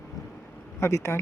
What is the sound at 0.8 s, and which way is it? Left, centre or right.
Speech, left.